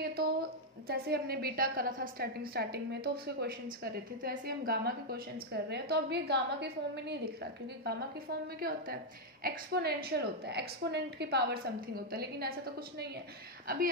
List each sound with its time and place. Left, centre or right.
0.0 s a woman's voice: right